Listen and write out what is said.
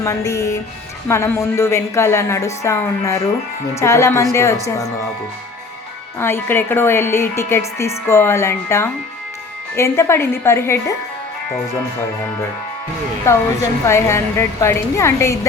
మంది మన ముందు వెనకాల నడుస్తూ ఉన్నారు. చాలా మంది వచ్చేసి ఇక్కడెక్కడో వెళ్ళి టికెట్స్ తీసుకోవాలంట. ఎంత పడింది పర్ హెడ్? 1500. 1500 పడింది. అంటే ఇద్దరు.